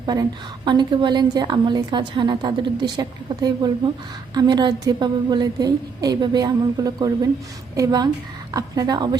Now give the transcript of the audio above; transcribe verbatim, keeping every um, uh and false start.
পারেন। অনেকে বলেন যে আমলে কাজ হয় না, তাদের উদ্দেশ্যে একটা কথাই বলবো, আমরা যেভাবে বলে দেই এইভাবে আমলগুলো করবেন এবং আপনারা অবশ্যই।